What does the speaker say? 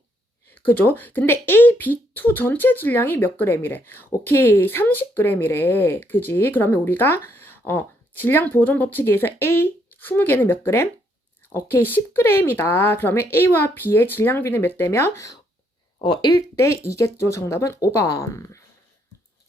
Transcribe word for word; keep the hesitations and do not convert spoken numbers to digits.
그죠? 근데 에이, 비 투 전체 질량이 몇 그램이래? 오케이, 삼십 그램이래. 그지? 그러면 우리가 어, 질량 보존 법칙에 의해서 A 스무 개는 몇 그램? 오케이, 십 그램이다. 그러면 A와 B의 질량비는 몇 대면? 어, 일 대 이겠죠. 정답은 오 번.